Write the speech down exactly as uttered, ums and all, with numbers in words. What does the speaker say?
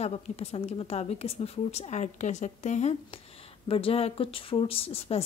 आप अपनी पसंद के मुताबिक इसमें फ्रूट्स ऐड कर सकते हैं, बट जो है कुछ फ्रूट्स।